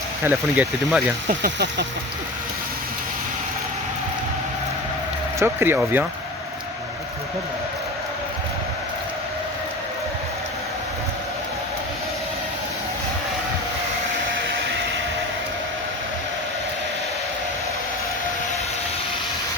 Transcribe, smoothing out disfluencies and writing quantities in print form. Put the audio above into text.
Telefonu getirdim var ya. Çok kiri av ya.